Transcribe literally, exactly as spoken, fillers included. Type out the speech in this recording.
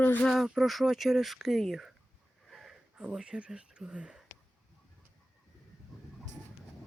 Пройшла через Київ. Або через друге.